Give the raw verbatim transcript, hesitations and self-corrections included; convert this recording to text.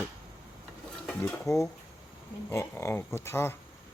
넣고 어, 어, 그거 다.